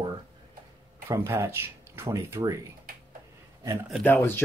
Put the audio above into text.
From patch 23. And that was